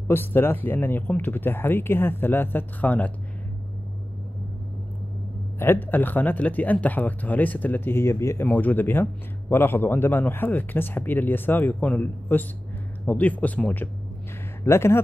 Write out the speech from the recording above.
أس 3 لأنني قمت بتحريكها 3 خانات. عد الخانات التي أنت حركتها ليست التي هي موجودة بها. ولاحظوا عندما نحرك نسحب إلى اليسار يكون الأس، نضيف أس موجب، لكن هذا.